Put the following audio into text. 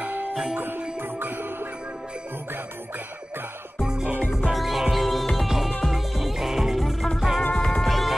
Booga, booga, booga, booga, ga. Ho, ho, ho, ho, ho, ho.